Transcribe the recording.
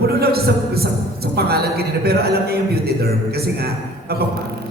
Puno lang siya sa pangalan kanina, pero alam niya yung Beautederm kasi nga, kapag